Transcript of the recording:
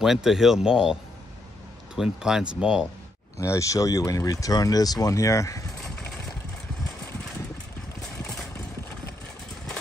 Puente Hill Mall, Twin Pines Mall. I show you when you return this one here.